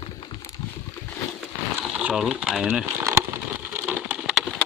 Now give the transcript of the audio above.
Cho lub tais na.